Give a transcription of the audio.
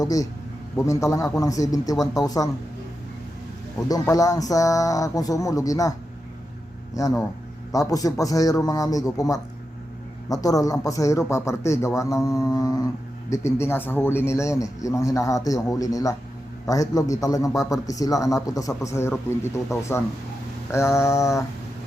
Lugi. Buminta lang ako ng 71,000. O doon pala ang sa konsumo, lugi na. Yan o. Tapos yung pasahero, mga amigo, natural ang pasahero paparte gawa ng depende nga sa huli nila yun eh. Yun ang hinahati yung huli nila. Kahit lugi, talagang paparte sila. Ang napunta sa pasahero 22,000. Kaya.